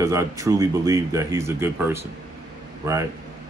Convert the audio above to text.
I truly believe that he's a good person, right?